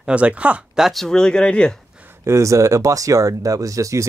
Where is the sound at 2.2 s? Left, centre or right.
Right.